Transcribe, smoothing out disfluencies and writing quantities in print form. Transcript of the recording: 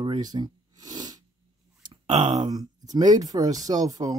Racing. It's made for a cell phone.